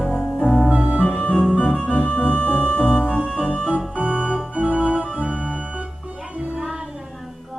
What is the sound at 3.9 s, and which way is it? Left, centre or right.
Organ, right.